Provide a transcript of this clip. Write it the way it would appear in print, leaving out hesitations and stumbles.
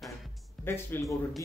And next we'll go to D.